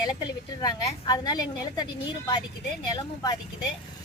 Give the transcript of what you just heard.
நிலத்துல விட்டுடுறாங்க. அதனால எங்கள் நிலத்தடி நீரும் பாதிக்குது, நிலமும் பாதிக்குது.